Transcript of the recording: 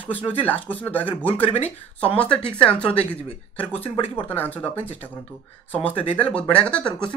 Question ହେଉଛି last question, ଦୟାକରି ଭୁଲ କରିବେନି, ସମସ୍ତେ ଠିକ୍ ସେ ଆନ୍ସର ଦେଇକି ଯିବେ। ଥରେ କ୍ୱେଶ୍ଚିନ୍ ପଢ଼ିକି ବର୍ତ୍ତମାନ ଆନ୍ସର ଦେବା ପାଇଁ ଚେଷ୍ଟା କରନ୍ତୁ। ସମସ୍ତେ ଦେଇଦେଲେ, ବହୁତ ବଢ଼ିଆ କଥା। ଥରେ କ୍ୱେଶ୍ଚିନ୍।